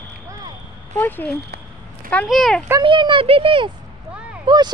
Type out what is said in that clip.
Pushing. Come here. Come here na, bilis. Why? Push.